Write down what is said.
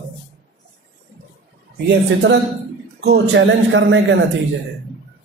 ये फितरत को चैलेंज करने के नतीजे हैं।